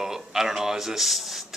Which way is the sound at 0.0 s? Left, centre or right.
Centre.